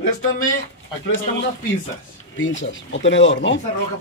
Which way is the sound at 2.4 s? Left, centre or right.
Left.